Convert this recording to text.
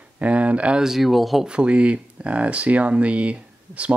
And as you will hopefully see on the small